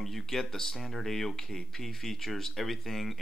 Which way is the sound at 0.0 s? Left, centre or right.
Centre.